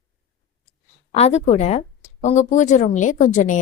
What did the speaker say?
அது கூட உங்கள் பூஜை ரூம்லேயே கொஞ்சம் நேரம்.